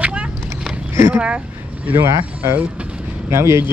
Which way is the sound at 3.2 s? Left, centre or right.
Right.